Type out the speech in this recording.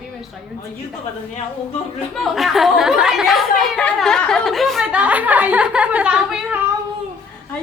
ပေးမယ်ဆိုတာယုံကြည် ယူတော့ဘာလို့လဲအိုကို မဟုတ်ငါအိုကိုပဲတောင်းပေးထားတာအိုကိုပဲတောင်းပေးထားယူကိုပဲတောင်းပေးထားဘူး။